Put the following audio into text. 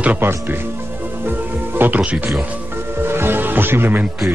Otra parte, otro sitio, posiblemente.